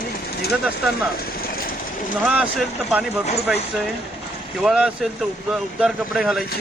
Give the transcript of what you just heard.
निघत असताना उन्हाळा असेल तर पाणी भरपूर प्यायचं आहे, हिवाळा असेल तर उबदार कपडे घालायचे.